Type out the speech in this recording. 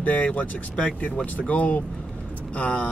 Day, what's expected, what's the goal.